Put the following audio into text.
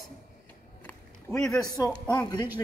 O inversor on-grid.